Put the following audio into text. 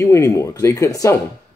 anymore because they couldn't sell them.